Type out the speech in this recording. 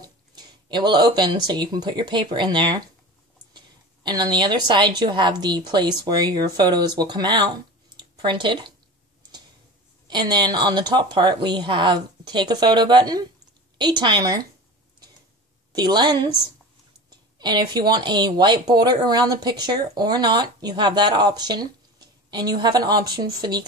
It will open so you can put your paper in there. And on the other side you have the place where your photos will come out printed. And then on the top part we have take a photo button, a timer, the lens, and if you want a white border around the picture or not, you have that option. And you have an option for the